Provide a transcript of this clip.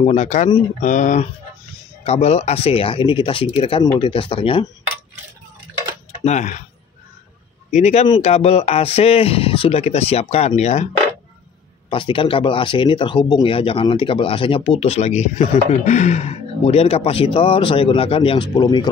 Menggunakan kabel AC ya. Ini kita singkirkan multitesternya. Nah, ini kan kabel AC sudah kita siapkan ya. Pastikan kabel AC ini terhubung ya, jangan nanti kabel AC-nya putus lagi. Kemudian kapasitor saya gunakan yang 10 mikro.